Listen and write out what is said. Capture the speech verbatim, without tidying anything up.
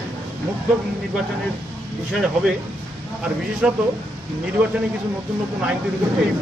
মুখ্য নির্বাচনের বিষয় হবে। আর বিশেষত নির্বাচনে কিছু নতুন নতুন আইন তৈরি করেছে এই।